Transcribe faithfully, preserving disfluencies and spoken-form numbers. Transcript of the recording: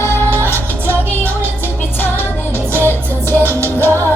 저기 오렌지빛 하늘이 짙어지는 걸.